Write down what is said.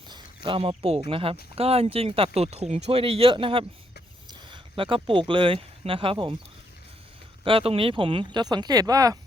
ก็เอามาปลูกนะครับ ก็จริงๆตัดตูดถุงช่วยได้เยอะนะครับ แล้วก็ปลูกเลยนะครับผม ก็ตรงนี้ผมจะสังเกตว่า